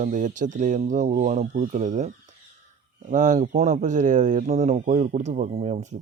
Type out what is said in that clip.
அந்த எச்சத்துலேருந்து உருவான புழுக்கள் இது. நான் அங்கே போனப்போ சரி அதை எடுத்துன்னு வந்து நம்ம கோயில் கொடுத்து பார்க்கணுமே அப்படின்னு சொல்லி.